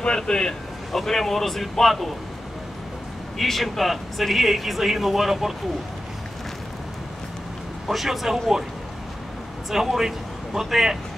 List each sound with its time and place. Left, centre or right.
0.0 s speech: left
0.9 s speech: centre
3.3 s speech: centre
7.9 s speech: centre
9.7 s speech: centre